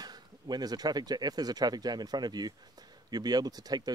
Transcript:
When there's a traffic jam, if there's a traffic jam in front of you, you'll be able to take those